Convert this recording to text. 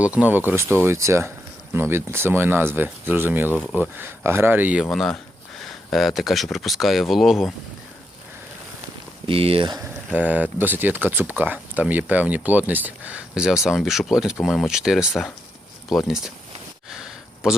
Волокно використовується, ну, від самої назви, зрозуміло, в аграрії вона така, що пропускає вологу і досить є така цупка. Там є певні плотність. Взяв саму більшу плотність, по-моєму, 400 плотність.